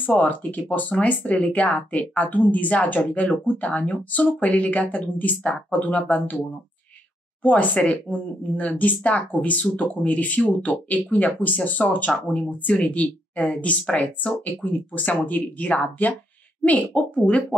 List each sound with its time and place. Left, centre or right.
0.1 s speech: left
7.4 s speech: left